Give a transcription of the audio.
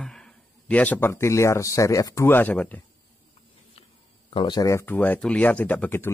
Dia seperti liar seri F2 sahabat ya. Kalau seri F2 itu liar tidak begitu.